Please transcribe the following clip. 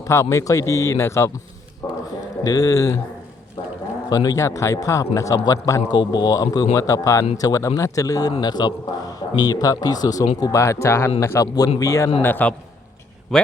ภาพไม่ค่อยดีนะครับ เด้อ ขออนุญาตถ่ายภาพนะครับ วัดบ้านเกาบออำเภอหัวตะพานจังหวัดอำนาจเจริญนะครับ มีพระภิกษุสงฆ์ครูบาอาจารย์นะครับ วนเวียนนะครับ แวะ